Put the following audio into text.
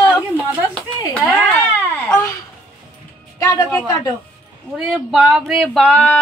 Mother's day? হ্যাঁ। কাটো, cake কাটো। ওরে বাপ রে বাপ।